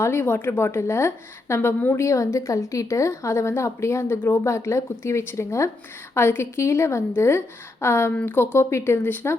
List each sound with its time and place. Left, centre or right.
0.0 s speech: left